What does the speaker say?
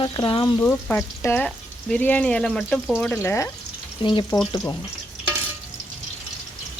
கிராம்பு, பட்டை, பிரியாணி இலை மட்டும் போடலை, நீங்கள் போட்டுக்கோங்க.